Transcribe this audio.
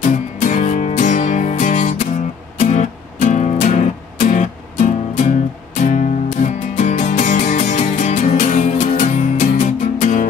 (no speech)